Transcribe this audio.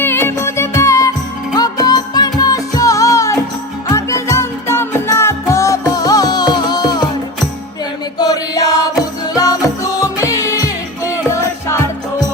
বুঝবে ওগো পানসর, আগে জানতাম না খবর। প্রেম করিয়া বুঝলাম তুমি বড় স্বার্থ।